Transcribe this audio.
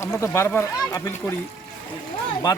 আমরা তো বারবার আপিল করি।